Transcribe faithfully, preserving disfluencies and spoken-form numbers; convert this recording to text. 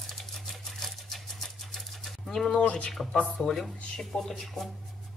Немножечко посолим щепоточку.